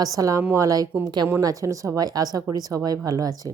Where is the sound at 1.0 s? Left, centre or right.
Right.